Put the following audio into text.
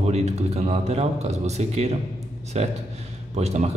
Favorito clicando na lateral, caso você queira, certo? Pode estar marcando.